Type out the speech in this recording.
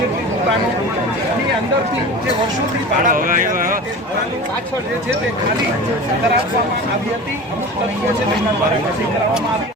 દુકાનોની અંદરથી જે વર્ષોથી ભાડા પર હતી તે દુકાનો પાછળ જે છે તે ખાલી કરાવવામાં આવી હતી. અમુક તત્વો છે તેમના દ્વારા ખાલી કરાવવામાં આવી.